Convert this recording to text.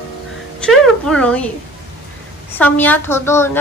真是不容易。小米丫头头。